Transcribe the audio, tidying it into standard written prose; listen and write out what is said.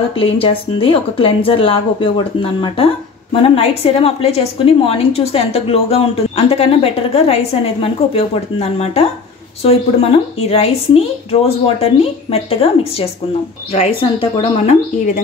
Clean చేస్తుంది, ఒక cleanser లాగా ఉపయోగపడుతుంది అనమాట. మనం night serum apply చేసుకుని మార్నింగ్ చూస్తే ఎంత గ్లోగా ఉంటుంది, అంతకన్నా బెటర్గా రైస్ అనేది మనకు ఉపయోగపడుతుంది అనమాట. సో ఇప్పుడు మనం ఈ రైస్ని రోజ్ వాటర్ని మెత్తగా మిక్స్ చేసుకుందాం. రైస్ అంతా కూడా మనం ఈ విధంగా